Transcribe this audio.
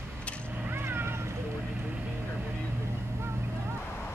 So are you moving or what are you doing?